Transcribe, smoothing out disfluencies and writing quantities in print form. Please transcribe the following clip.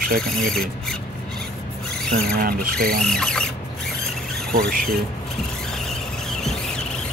A second. We had to turn around to stay on the course here.